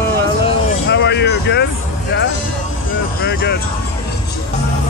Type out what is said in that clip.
Hello, how are you? Good? Yeah? Good, very good.